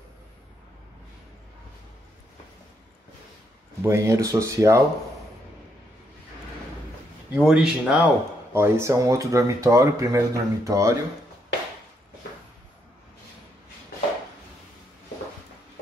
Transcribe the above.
Banheiro social. E o original, ó, esse é um outro dormitório, primeiro dormitório.